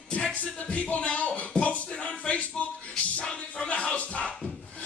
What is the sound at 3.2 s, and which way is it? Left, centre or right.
Music, left.